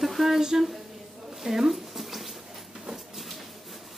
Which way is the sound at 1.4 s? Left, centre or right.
Centre.